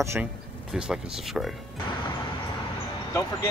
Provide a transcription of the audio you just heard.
Watching, please like and subscribe. Don't forget.